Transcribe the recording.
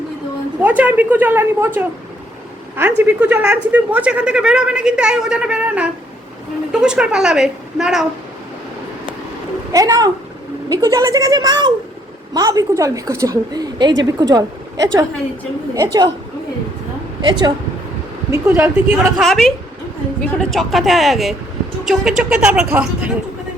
বচো, আমি বিকু জল আনি, বচো, আনছি বিকু জল আনছি, তুমি বচো, এখান থেকে বেরোবে না কিন্তু। এই ও যেন বেরোয় না, টুকুস করে পালাবে। দাঁড়াও, এ নাও বিকু জল এসে গেছে। মাও মাও বিকু জল, বিকু জল, এই যে বিকু জল, এচো এচো echo, বিকু জল তুই কি করে খাওয়াবি? বিকুটা চক্কাতে হয় আগে, চোখে চোখে তারপর খাওয়াতে হয়।